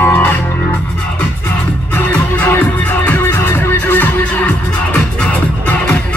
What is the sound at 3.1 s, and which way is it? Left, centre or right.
Music, left.